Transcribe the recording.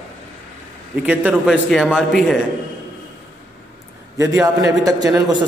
71 रुपये इसकी MRP है। यदि आपने अभी तक चैनल को